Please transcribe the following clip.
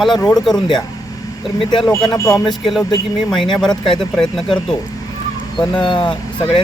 मला रोड करून द्या. तर मी त्या लोकांना प्रॉमिस केलं होतं की मी महिन्याभरात काय तर प्रयत्न करतो, पण सगळ्या.